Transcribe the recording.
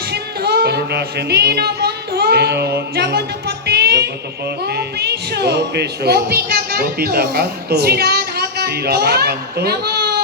Sindhu Karuna Sindhu Dinabandhu Dinabandhu জগৎপতে জগৎপতে Gopesh Gopesh Gopikakanta Gopikakanta Shri Radhakanta Shri Radhakanta. Namo.